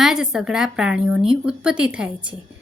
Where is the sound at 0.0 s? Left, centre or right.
Centre.